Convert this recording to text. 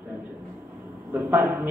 Sentence. The 5